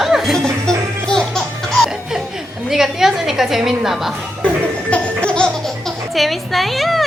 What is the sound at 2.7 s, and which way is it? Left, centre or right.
A woman's voice, centre.